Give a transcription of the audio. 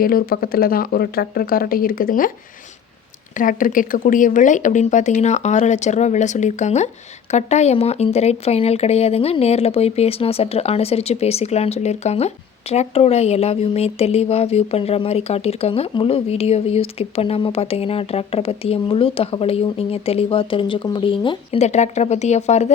வேலூர் பக்கத்தில் தான் ஒரு டிராக்டர் காரட்டை இருக்குதுங்க. டிராக்டர் கேட்கக்கூடிய விலை அப்படின்னு பார்த்தீங்கன்னா 6 லட்ச ரூபா விலை சொல்லியிருக்காங்க. கட்டாயமாக இந்த ரேட் ஃபைனல் கிடையாதுங்க. நேரில் போய் பேசினா சற்று அனுசரித்து பேசிக்கலாம்னு சொல்லியிருக்காங்க. டிராக்டரோட எல்லா வியூமே தெளிவாக வியூ பண்ணுற மாதிரி காட்டியிருக்காங்க. முழு வீடியோவையும் ஸ்கிப் பண்ணாமல் பார்த்தீங்கன்னா டிராக்டரை பற்றிய முழு தகவலையும் நீங்கள் தெளிவாக தெரிஞ்சுக்க முடியுங்க. இந்த டிராக்டரை பற்றிய ஃபர்தர்